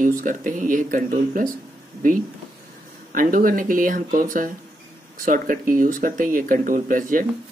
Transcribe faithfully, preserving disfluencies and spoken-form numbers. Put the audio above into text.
Use करते हैं, यह है control plus we. Undo करने के लिए हम कौन सा शॉर्टकट की यूज करते हैं, ये control plus Z.